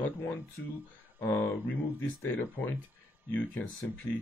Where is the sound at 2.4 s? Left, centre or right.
Left.